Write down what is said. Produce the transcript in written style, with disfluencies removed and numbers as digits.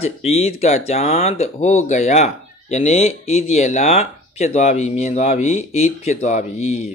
ईद का चांद हो गया ယနေ့ Eid ရဲ့လဖြစ်သွားပြီမြင်သွားပြီ Eid ဖြစ်သွားပြီ။